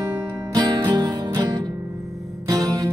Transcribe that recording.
(no speech)